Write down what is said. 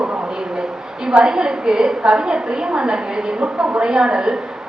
போக முடியவில்லை. இவ்வரிகளுக்கு கவிஞர் பிரியமன்னன் எழுதிய நுட்ப உரையாடல்.